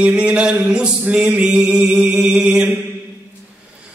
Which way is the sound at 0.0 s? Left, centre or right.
Centre.